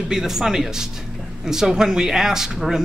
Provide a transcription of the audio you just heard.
Be the funniest. And so when we asked